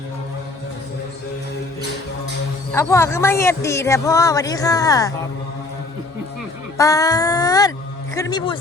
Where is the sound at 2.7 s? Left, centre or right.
Centre.